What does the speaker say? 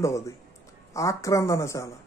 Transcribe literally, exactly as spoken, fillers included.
రెండవది ఆక్రందనశాల.